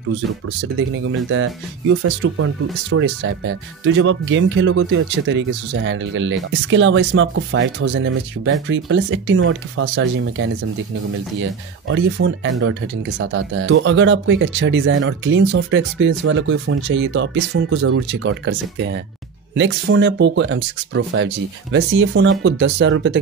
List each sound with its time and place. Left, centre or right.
0.7 s speech: right
11.9 s speech: right